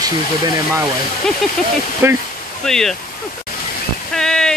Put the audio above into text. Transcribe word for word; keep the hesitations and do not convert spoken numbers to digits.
Issues have been in my way. Peace. See ya. Hey.